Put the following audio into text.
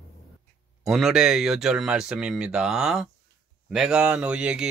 오늘의 요절 말씀입니다. 내가 너희에게